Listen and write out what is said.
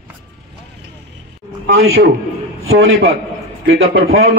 Anshu Sonipat with the performance.